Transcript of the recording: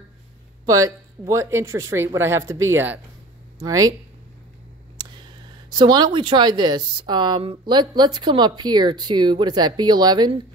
But what interest rate would I have to be at, right? So why don't we try this? Let's come up here to, what is that, B11?